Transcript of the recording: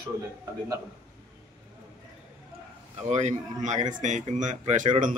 ഷോയില് അവിടെ നടന്നു. അപ്പോൾ ഈ മകനെ സ്നേഹിക്കുന്ന പ്രേക്ഷകരോട് എന്താ?